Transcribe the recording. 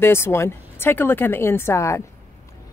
This one. Take a look at the inside.